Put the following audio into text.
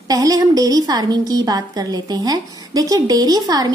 पहले हम dairy farming की बात कर लेते हैं। देखिए, डेयरी फार्मिंग।